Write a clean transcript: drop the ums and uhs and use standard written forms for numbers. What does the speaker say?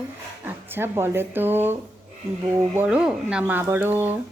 আচ্ছা বলো তো, বউ বড় না মা বড়?